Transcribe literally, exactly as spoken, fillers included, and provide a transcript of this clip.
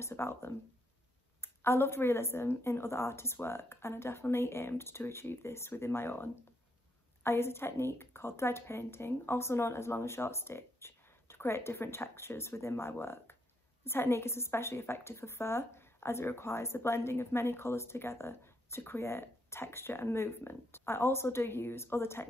About them. I loved realism in other artists' work and I definitely aimed to achieve this within my own. I use a technique called thread painting, also known as long and short stitch, to create different textures within my work. The technique is especially effective for fur, as it requires the blending of many colours together to create texture and movement. I also do use other techniques.